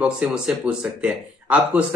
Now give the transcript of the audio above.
Box से मुझसे पूछ सकते हैं। आपको उसका।